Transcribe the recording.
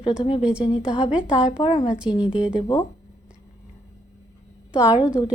প্রথমে ভেজে নিতে হবে, তারপর আমরা চিনি দিয়ে দেব। তো আরও 2।